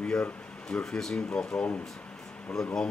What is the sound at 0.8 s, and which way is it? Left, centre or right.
Speech, centre.